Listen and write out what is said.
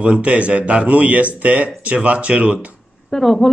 Binecuvânteze, dar nu este ceva cerut. Però.